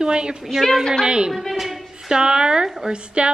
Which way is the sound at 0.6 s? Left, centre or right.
Centre.